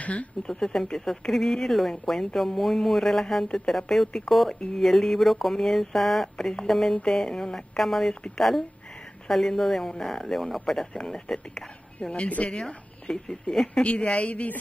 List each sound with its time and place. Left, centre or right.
0.0 s speech: left
0.7 s a woman's voice: centre
7.8 s a woman's voice: centre
14.2 s speech: left